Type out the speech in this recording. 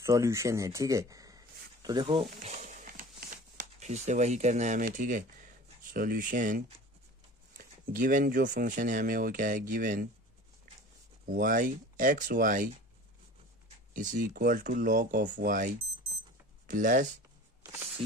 Solution है, ठीक है। तो देखो फिर से वही करना है हमें, ठीक है। सॉल्यूशन गिवन जो फंक्शन है हमें वो क्या है, given y x y is equal to log of y plus c।